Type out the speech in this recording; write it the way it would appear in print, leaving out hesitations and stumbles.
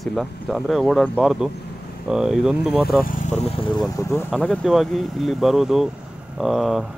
ಇಲ್ಲ, ಅಂದರೆ ಓಡಾಡಬಾರ್ದು. ಇದೊಂದು ಮಾತ್ರ ಪರ್ಮಿಷನ್ ಇರುವಂಥದ್ದು. ಅನಗತ್ಯವಾಗಿ ಇಲ್ಲಿ ಬರೋದು.